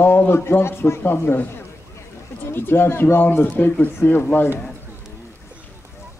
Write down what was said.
All the drunks would come there and dance around the sacred tree of life.